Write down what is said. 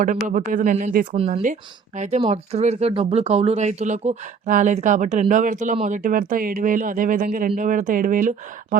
కూటమి ప్రభుత్వం అయితే నిర్ణయం తీసుకుందండి. అయితే మొదటి విడత డబ్బులు కౌలు రైతులకు రాలేదు కాబట్టి రెండో విడతలో మొదటి విడత 7,000, అదేవిధంగా రెండో విడత 7,000.